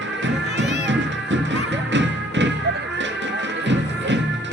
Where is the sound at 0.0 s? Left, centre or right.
Right.